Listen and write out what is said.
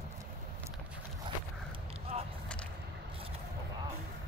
Oh wow.